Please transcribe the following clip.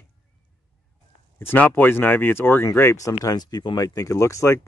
It's not poison ivy, it's Oregon grape. Sometimes people might think it looks like